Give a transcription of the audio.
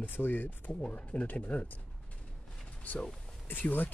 Affiliate for Entertainment Earth. So if you like